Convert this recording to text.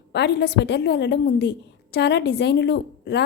వాటిలో స్వెటర్లు అల్లడం ఉంది. చాలా డిజైనులు రా.